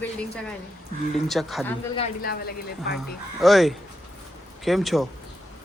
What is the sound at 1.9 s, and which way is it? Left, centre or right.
Speech, left.